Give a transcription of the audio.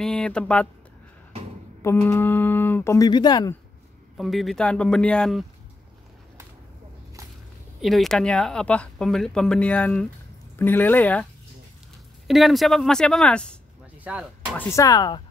Ini tempat pembibitan, pembenihan itu ikannya apa? Pembenihan benih lele ya. Ini dengan siapa? Mas siapa, Mas? Mas Isal. Mas Isal.